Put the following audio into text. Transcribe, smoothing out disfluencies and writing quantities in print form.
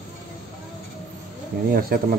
Nah, ini harusnya teman.